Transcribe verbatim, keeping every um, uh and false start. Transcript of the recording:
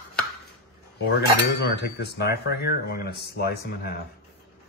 What we're gonna do is we're gonna take this knife right here and we're gonna slice them in half.